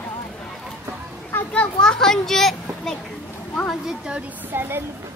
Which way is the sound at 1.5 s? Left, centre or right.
Centre.